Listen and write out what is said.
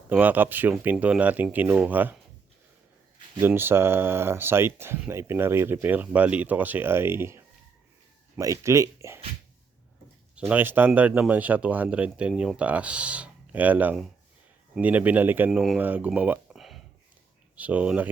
Ito mga kaps yung pinto natin kinuha dun sa site na ipinare-repair. Bali ito kasi ay maikli. So naki-standard naman siya, 210 yung taas. Kaya lang hindi na binalikan nung gumawa. So.